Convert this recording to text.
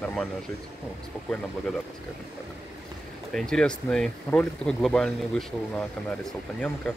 Нормально жить, ну, спокойно, благодатно, скажем так. Интересный ролик такой глобальный вышел на канале Салтаненко.